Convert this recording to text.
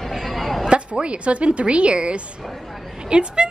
That's 4 years. So it's been 3 years. It's been